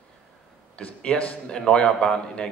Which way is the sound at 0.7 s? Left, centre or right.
Left.